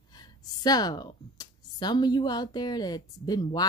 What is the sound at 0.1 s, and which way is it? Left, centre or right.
A woman's voice, centre.